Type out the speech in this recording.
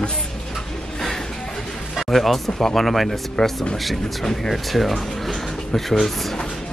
I also bought one of my Nespresso machines from here too, which was